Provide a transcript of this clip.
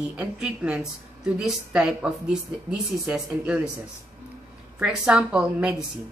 And treatments to this type of diseases and illnesses. For example, medicine.